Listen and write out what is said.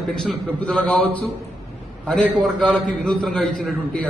Pension పెంపుదల కావచ్చు, అనేక వర్గాలకి వినూత్నంగా ఇచ్చినటువంటి.